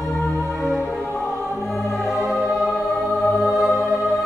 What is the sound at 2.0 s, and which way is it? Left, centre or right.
Music, centre.